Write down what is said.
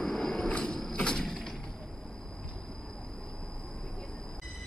(no speech)